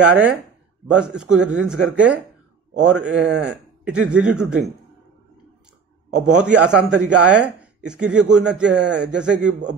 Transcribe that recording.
तैयार है। बस इसको रिंस करके और it is ready to drink. और बहुत ही आसान तरीका है इसके लिए, कोई ना जैसे कि।